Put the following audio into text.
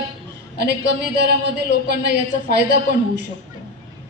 आणि कमी दरामध्ये लोकांना याचा फायदा पण होऊ शकतो.